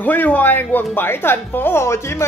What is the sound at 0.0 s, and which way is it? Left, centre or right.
Speech, left.